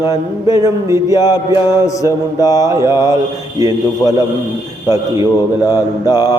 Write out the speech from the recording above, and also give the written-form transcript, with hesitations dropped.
അൻപെഴും വിദ്യാഭ്യാസമുണ്ടായാൽ എന്തു ഫലം? ഭക്തിയോഗലാലുണ്ടാ.